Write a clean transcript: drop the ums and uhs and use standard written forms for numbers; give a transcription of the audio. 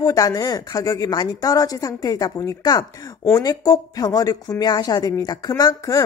보다는 가격이 많이 떨어진 상태이다 보니까 오늘 꼭 병어를 구매하셔야 됩니다. 그만큼